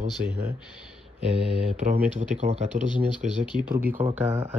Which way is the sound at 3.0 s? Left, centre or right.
Centre.